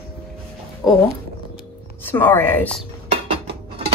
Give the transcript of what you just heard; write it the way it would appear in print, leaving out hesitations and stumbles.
Or some Oreos.